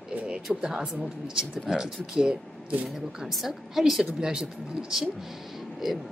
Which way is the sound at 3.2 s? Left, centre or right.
Centre.